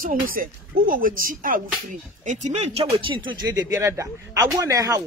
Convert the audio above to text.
Sɛ wohu sɛ wowɔ w'akyi a wofiri, nti mentwa w'akyi nto ntwene da biara da. Awoɔ na ɛha wo.